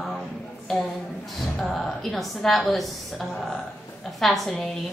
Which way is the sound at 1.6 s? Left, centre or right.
Centre.